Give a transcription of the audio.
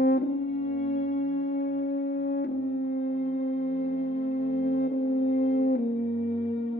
(no speech)